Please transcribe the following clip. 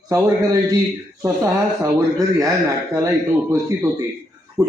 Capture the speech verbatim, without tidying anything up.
सावरकरांची. स्वतः सावरकर ह्या नाटकाला इथं उपस्थित होते.